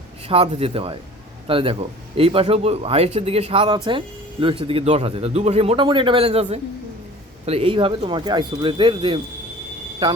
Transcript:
7 যেতে হয়। তাহলে দেখো, এই পাশেও হাইয়েস্টের দিকে 7 আছে, লোয়েস্টের দিকে 10 আছে, তাহলে দুপাশে মোটামুটি একটা ব্যালেন্স আছে। তাহলে এইভাবে তোমাকে আইসোপ্লেথের যে টানা।